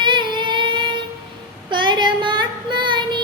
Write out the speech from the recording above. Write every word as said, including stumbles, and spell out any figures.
ಪರಮಾತ್ಮ.